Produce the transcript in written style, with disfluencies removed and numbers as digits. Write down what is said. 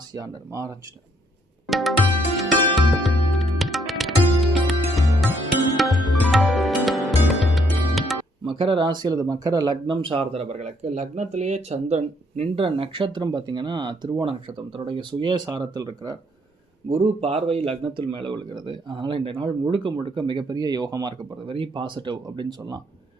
நிறம் ஆரஞ்சு நிறம். மகர ராசி அல்லது மகர லக்னம் சார்ந்தவர்களுக்கு லக்னத்திலேயே சந்திரன் நின்ற நட்சத்திரம் பார்த்திங்கன்னா திருவோண நட்சத்திரம், தன்னுடைய சுய சாரத்தில் இருக்கிறார். குரு பார்வை லக்னத்தில் மேலே விழுகிறது. அதனால் இந்த நாள் முழுக்க முழுக்க மிகப்பெரிய யோகமாக இருக்க போகிறது. வெரி பாசிட்டிவ் அப்படின்னு சொல்லலாம்.